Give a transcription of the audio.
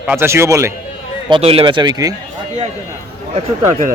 85ও বলে। কত হইলে বেচা বিক্রি? 100 টাকা।